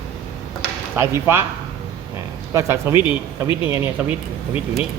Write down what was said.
สายสีฟ้า ก็สวิตช์อีกสวิตช์นี่ไงเนี่ยสวิตช์อยู่นี่